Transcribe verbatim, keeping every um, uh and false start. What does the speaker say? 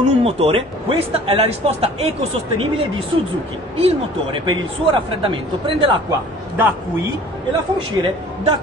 Un motore? Questa è la risposta ecosostenibile di Suzuki. Il motore per il suo raffreddamento prende l'acqua da qui e la fa uscire da